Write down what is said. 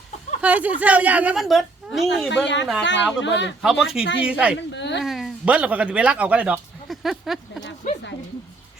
ไผสิใส่ เจ้าย่านมันเบิดนี่เบิ้งหน้าขาวก็เบิดนี่เขาบ่ขี่ทีใส่ มันเบิด เบิดแล้วก็สิไปลักเอาก็ได้ดอก ไปลักใส่